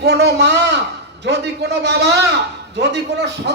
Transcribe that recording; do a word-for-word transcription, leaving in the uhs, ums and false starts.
কোনো মা, যদি কোনো বাবা, যদি কোনো।